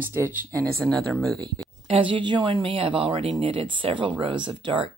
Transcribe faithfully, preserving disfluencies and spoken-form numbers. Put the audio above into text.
Stitch and is another movie. As you join me, I've already knitted several rows of dark